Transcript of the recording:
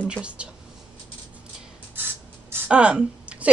Interest. So